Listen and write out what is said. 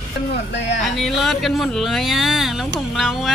กันหมดเลยอ่ะ อันนี้เลิศกันหมดเลยอ่ะ แล้วของเราอ่ะ